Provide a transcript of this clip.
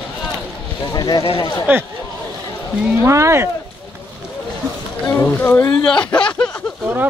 Mai.